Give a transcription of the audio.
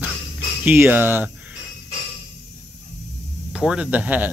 He ported the head.